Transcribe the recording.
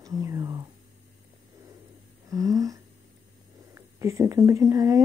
Ja. Hm? Gehst du jetzt ein bisschen?